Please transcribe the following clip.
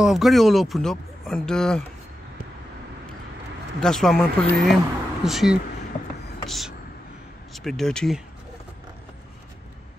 I've got it all opened up, and that's why I'm going to put it in. You see, it's a bit dirty.